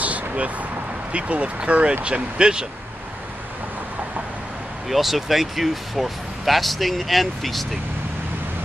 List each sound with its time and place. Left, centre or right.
0.0 s vehicle: right
1.1 s speech: right
4.8 s speech: centre